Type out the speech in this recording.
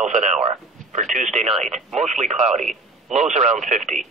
An hour. For Tuesday night, mostly cloudy, lows around 50.